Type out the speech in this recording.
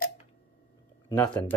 Nothing.